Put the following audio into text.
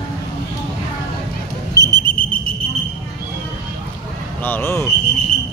Los lauj.